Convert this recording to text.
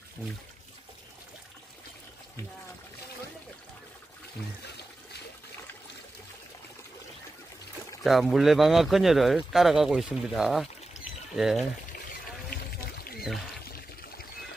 자, 물레방아 그녀를 따라가고 있습니다. 예. 예.